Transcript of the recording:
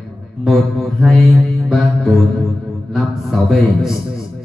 1 2 3 4 5 6 7.